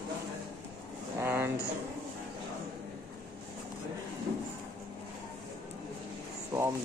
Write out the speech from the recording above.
And from